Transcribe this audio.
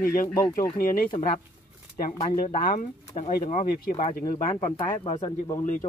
យើងបូកចូលគ្នានេះសម្រាប់ទាំងបាញ់លើដើមទាំងអីទាំងអស់វាព្យាបាលជំងឺបានប៉ុន្តែបើសិនជាបងលឺ។